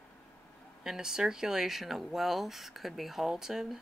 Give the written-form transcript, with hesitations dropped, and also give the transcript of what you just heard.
And the circulation of wealth could be halted.